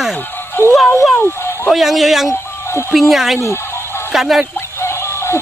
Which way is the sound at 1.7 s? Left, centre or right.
Centre.